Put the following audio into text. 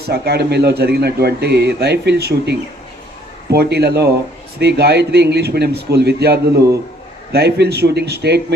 అకాడమీలో జరిగినటువంటి rifle shooting పోటీలలో Shri Gayatri English medium school విద్యార్థులు rifle shooting state.